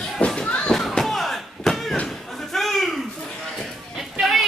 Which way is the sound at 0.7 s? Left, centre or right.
Centre.